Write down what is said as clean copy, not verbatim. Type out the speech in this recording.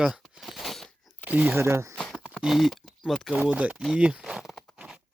Ігоря і матковода, і.